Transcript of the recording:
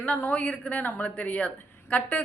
என்ன நோய் இருக்குன்னே நம்மளுக்கு தெரியாது. கட்டு.